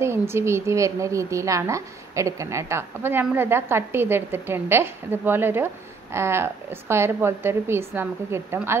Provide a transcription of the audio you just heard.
Inch വീതി വരുന്ന രീതിയിലാണ് എടുക്കുന്നത് കേട്ടോ. അപ്പോൾ നമ്മളിതാ കട്ട് ചെയ്തെടുത്തിട്ടുണ്ട്. ഇതുപോലൊരു സ്ക്വയർ പോലത്തെ ഒരു പീസ് നമുക്ക് കിട്ടും. അത്.